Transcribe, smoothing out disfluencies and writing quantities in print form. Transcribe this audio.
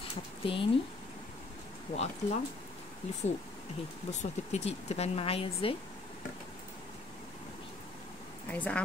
اسحب تاني واطلع لفوق اهي. بصوا هتبتدي تبان معايا إزاي. عايزه.